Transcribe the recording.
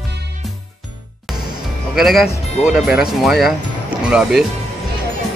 Oke deh guys, gue udah beres semua ya, udah habis.